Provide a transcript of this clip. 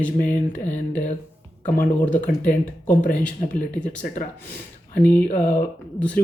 Management and command over the content, comprehension abilities, etcetera. आणि दुसरी.